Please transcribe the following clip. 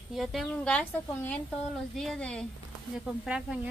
Yo tengo un gasto con él todos los días de comprar pañales.